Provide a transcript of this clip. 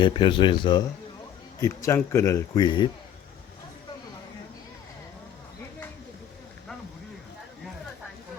매표소에서 입장권을 구입.